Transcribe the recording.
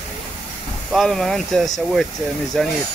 طالما أنت سويت ميزانية.